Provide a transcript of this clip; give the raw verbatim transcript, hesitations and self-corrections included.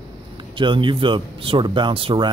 Jalen, you've uh, sort of bounced around.